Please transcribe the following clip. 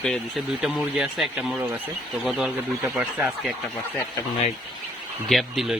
পেরে দিছে। দুইটা মুরগি আছে, একটা মোরগ আছে। তো গতকালকে দুইটা পারছে, আজকে একটা পারছে, একটা মনে হয় গ্যাপ দিল।